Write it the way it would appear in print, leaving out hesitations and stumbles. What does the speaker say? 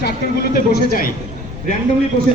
ট্রাক্টরগুলোতে বসে যাই, র্যান্ডমলি বসে।